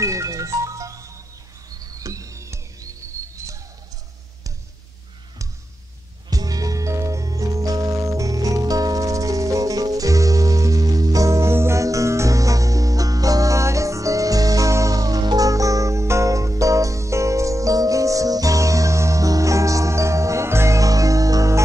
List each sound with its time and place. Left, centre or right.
0.0 s music: right
6.3 s music: right